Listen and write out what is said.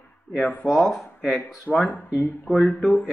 F of x1 equal to